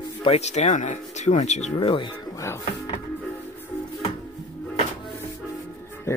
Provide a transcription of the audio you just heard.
Bites down at 2 inches, really. Wow.